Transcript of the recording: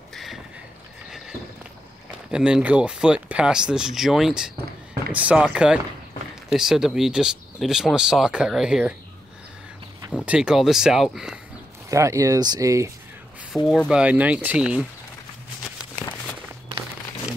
And then go a foot past this joint and saw cut. They said that they just want a saw cut right here. We'll take all this out. That is a 4 by 19.